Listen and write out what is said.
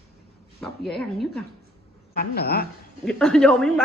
Bắp dễ ăn nhất à. Bánh nữa. Vô miếng bánh.